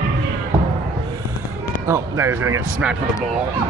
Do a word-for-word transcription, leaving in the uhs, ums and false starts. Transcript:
Oh, that is gonna get smacked with a ball.